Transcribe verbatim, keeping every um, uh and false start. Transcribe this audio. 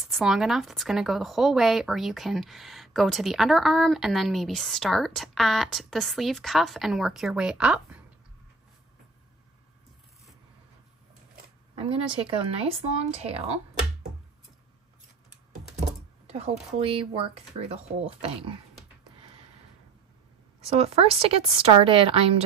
It's long enough, it's gonna go the whole way, or you can go to the underarm and then maybe start at the sleeve cuff and work your way up. I'm gonna take a nice long tail to hopefully work through the whole thing. So at first, to get started, I'm